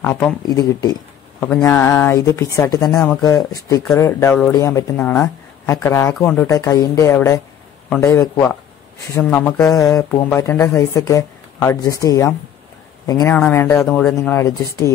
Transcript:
അപ്പം ഇത് കിട്ടി. അപ്പം ഞാൻ ഇത് പിക്സാർട്ടിൽ തന്നെ നമുക്ക് സ്റ്റിക്കർ ഡൗൺലോഡ് ചെയ്യാൻ പറ്റുന്നതാണ്. ആ ക്രാക്ക് കൊണ്ടിട്ട് കൈയിന്റെ അവിടെ കൊണ്ടുപോയി വെക്കുക. ശേഷം നമുക്ക് പൂമ്പാറ്റന്റെ സൈസൊക്കെ അഡ്ജസ്റ്റ് ചെയ്യാം. എങ്ങനെയാണോ വേണ്ടത് അത് മുഴുവൻ നിങ്ങൾ അഡ്ജസ്റ്റ് ചെയ്യുക.